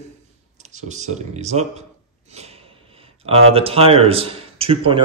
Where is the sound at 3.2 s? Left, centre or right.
Centre.